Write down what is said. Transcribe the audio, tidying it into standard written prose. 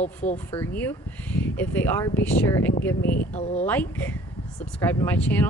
Helpful for you. If they are, be sure and give me a like, subscribe to my channel.